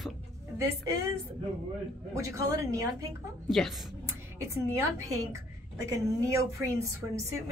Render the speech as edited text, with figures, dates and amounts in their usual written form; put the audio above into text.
This is, would you call it a neon pink, Mom? Yes. It's neon pink, like a neoprene swimsuit.